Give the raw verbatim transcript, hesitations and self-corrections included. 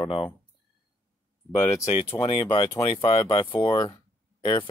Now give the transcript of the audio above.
Don't know. But it's a twenty by twenty-five by four air